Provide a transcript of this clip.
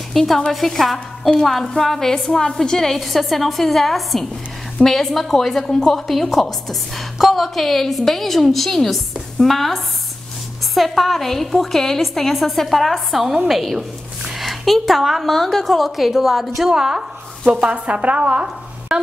Então vai ficar um lado pro avesso, um lado pro direito, se você não fizer assim. Mesma coisa com o corpinho costas. Coloquei eles bem juntinhos, mas separei porque eles têm essa separação no meio. Então, a manga coloquei do lado de lá, vou passar pra lá.